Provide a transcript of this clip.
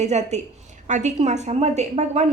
जाते. अधिक मासामध्ये भगवान.